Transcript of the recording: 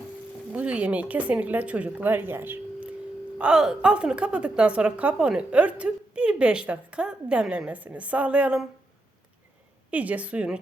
Bu yemeği kesinlikle çocuklar yer. Altını kapattıktan sonra kapağını örtüp bir 5 dakika demlenmesini sağlayalım. İyice suyunu